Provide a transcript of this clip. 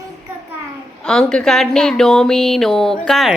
અંક કાર્ડની domino card.